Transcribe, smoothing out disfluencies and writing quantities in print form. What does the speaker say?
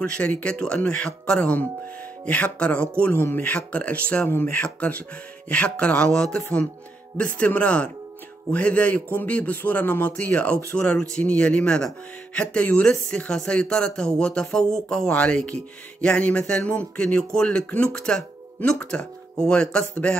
كل شركاته أنه يحقرهم، يحقر عقولهم، يحقر أجسامهم، يحقر عواطفهم باستمرار، وهذا يقوم به بصورة نمطية أو بصورة روتينية. لماذا؟ حتى يرسخ سيطرته وتفوقه عليك. يعني مثلا ممكن يقول لك نكتة هو يقصد بها.